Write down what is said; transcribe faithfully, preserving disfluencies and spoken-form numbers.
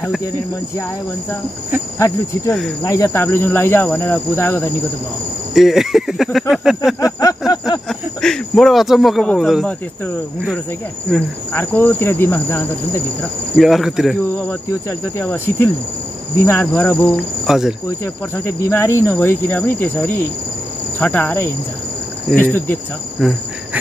त्यहाँनिर मान्छे आयो भन्छ, फाट्लु छिटो लाइजा ताप्लेजुङ लाइजा भनेर कुदाएको त निको त भयो। ए बडो अचम्मको पो हुँदो रहेछ। त्यस्तो हुँदो रहेछ क्या, अर्कोतिर दिमाग जाँदो रहेछ नि त भित्र। अर्कोतिर त्यो अब त्यो चाहिँ अलिकति अब शिथिल बिमार भएर भयो। हजुर। कोही चाहिँ पर्छ चाहिँ बिमारी नभइकन पनि त्यसरी छटाएर हिँड्छ, त्यस्तो देख्छ।